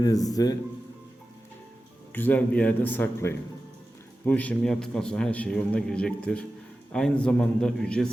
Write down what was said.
Güzel bir yerde saklayın. Bu işlemi yaptıktan sonra her şey yoluna girecektir. Aynı zamanda ücretsiz.